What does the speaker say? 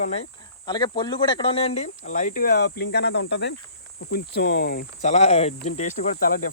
ఉన్నాయి. అలాగే పళ్ళు కూడా ఎక్కడ ఉన్నాయండి, లైట్ ప్లింక్ అనేది ఉంటుంది. కొంచెం చాలా దీని టేస్ట్ కూడా చాలా.